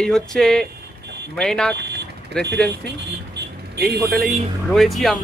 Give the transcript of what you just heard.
এই হচ্ছে মৈনাক রেসিডেন্সি, এই হোটেলেই রয়েছি আমরা।